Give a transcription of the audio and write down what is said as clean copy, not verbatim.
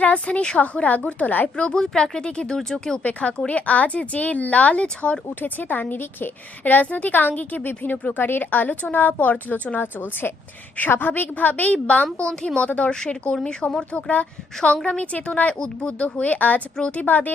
রাজধানী শহর আগরতলায় প্রবল প্রাকৃতিক দুর্যোগকে উপেক্ষা করে আজ যে লাল ঝড় উঠেছে তার নিরিখে রাজনৈতিক আঙ্গিকে বিভিন্ন প্রকারের আলোচনা পর্যালোচনা চলছে। স্বাভাবিকভাবেই বামপন্থী মতাদর্শের কর্মী সমর্থকরা সংগ্রামী চেতনায় উদ্বুদ্ধ হয়ে আজ প্রতিবাদে।